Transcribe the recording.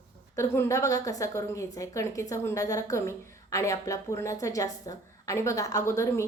तर हुंडा बघा कसा करून घ्यायचा आहे. कणकेचा हुंडा जरा कमी आणि आपला पुरणाचा जास्त. आणि बघा अगोदर मी